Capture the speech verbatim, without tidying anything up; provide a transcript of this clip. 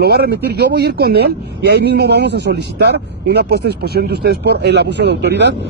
Lo va a remitir, yo voy a ir con él y ahí mismo vamos a solicitar una puesta a disposición de ustedes por el abuso de autoridad.